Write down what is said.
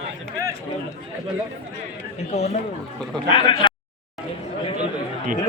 ఇంకా ఉన్నారు.